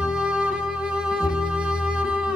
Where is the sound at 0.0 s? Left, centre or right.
Right.